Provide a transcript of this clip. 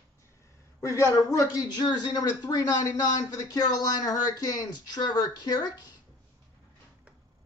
We've got a rookie jersey number 399 for the Carolina Hurricanes, Trevor Carrick.